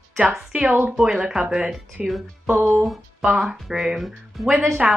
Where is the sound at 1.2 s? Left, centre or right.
Centre.